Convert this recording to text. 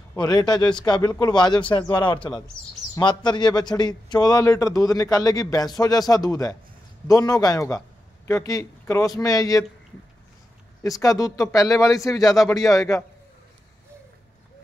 और रेट है जो इसका बिल्कुल वाजिब से, द्वारा और चला दे। मात्र ये बछड़ी 14 लीटर दूध निकालेगी, भैंसों जैसा दूध है दोनों गायों का, क्योंकि क्रॉस में है ये। इसका दूध तो पहले वाली से भी ज़्यादा बढ़िया होएगा।